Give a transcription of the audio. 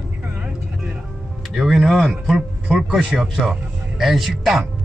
표현을 자주 해라. 여기는 볼 것이 없어. 맨 식당.